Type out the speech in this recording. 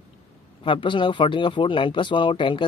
5 plus 1 होगा 14 का 4, 9 plus 1 होगा 10 का।